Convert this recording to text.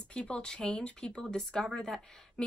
People change, people discover that